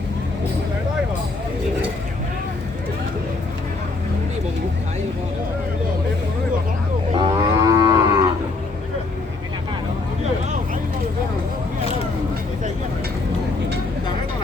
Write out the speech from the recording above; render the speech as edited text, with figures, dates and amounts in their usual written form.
(no speech)